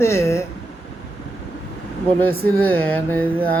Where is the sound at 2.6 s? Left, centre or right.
Centre.